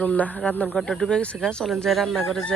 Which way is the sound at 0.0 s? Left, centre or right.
Centre.